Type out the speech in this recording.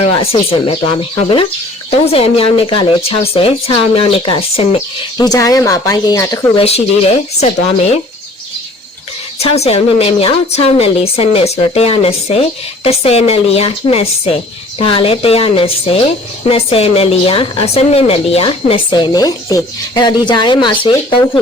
တို့ကအဆင့်ဆင့်ပဲသွားမယ်ဟုတ်ပြီနော်30အမြောက်နှစ်ကလည်း60 6အမြောက်နှစ်က7ဒီကြားထဲမှာပိုင်းကိန်းကတစ်ခုပဲရှိသေးတယ်ဆက်သွားမယ်60နှစ်နဲ့မြောက်6နဲ့4 12ဆိုတော့120 10နဲ့4က20ဒါလည်း120 20နဲ့4က12နဲ့4က20နဲ့4အဲ့တော့ဒီကြားထဲမှာဆိုရင်3ခု။